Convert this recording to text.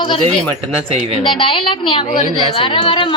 உதவி மட்டும்தான் செய்வேன். இந்த டயலாக் ஞாபகம் வருது. வர வர.